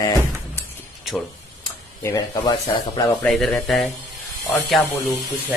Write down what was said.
छोड़ो, ये मेरा कबाड़, सारा कपड़ा वपड़ा इधर रहता है। और क्या बोलूँ, कुछ।